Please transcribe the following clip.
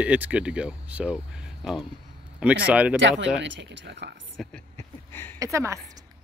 It's good to go. So I'm excited about that. I definitely want to take it to the class. It's a must.